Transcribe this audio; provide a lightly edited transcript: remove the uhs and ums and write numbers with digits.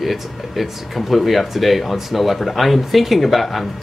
It's completely up to date on Snow Leopard. I am thinking about, I'm